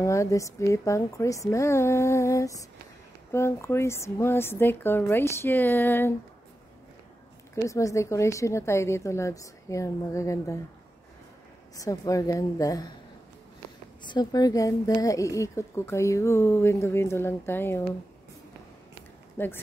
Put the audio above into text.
Mga display pang Christmas. Pang Christmas decoration. Christmas decoration na tayo dito, loves. Yan, magaganda. Super ganda. Super ganda. Iikot ko kayo. Window-window lang tayo.